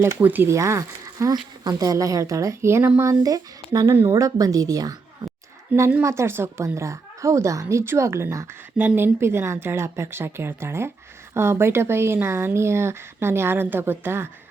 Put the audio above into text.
ಕೂತಿದ್ಯಾ ಹಾಂ ಅಂತ ಎಲ್ಲ ಹೇಳ್ತಾಳೆ. ಏನಮ್ಮ ಅಂದೆ, ನನ್ನನ್ನು ನೋಡೋಕೆ ಬಂದಿದೀಯಾ, ನನ್ನ ಮಾತಾಡ್ಸೋಕೆ ಬಂದ್ರಾ, ಹೌದಾ, ನಿಜವಾಗ್ಲೂನಾ, ನನ್ನ ನೆನಪಿದೆನಾ ಅಂತೇಳಿ ಅಪೇಕ್ಷಾ ಕೇಳ್ತಾಳೆ. ಬೈಟ ಬೈ, ನಾನು ಯಾರಂತ ಗೊತ್ತಾ?